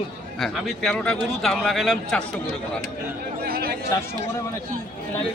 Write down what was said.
হ্যাঁ। আমি 13টা গরু দাম লাগাইলাম 400 করে করা। 400 করে মানে কি?